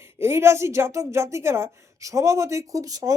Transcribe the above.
এই রাশি জাতক জাতিকারা স্বভাবতই খুব সহজ।